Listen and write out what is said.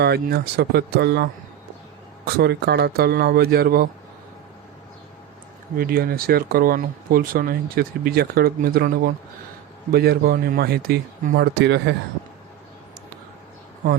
આજના સફેદ તલના, સોરી, કાળા તલના બજાર ભાવ. વિડીયોને શેર કરવાનું ભૂલશો નહીં, જેથી બીજા ખેડૂત મિત્રોને પણ બજાર ભાવની માહિતી મળતી રહે.